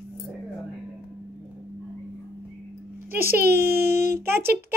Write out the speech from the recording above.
Rishi, catch it.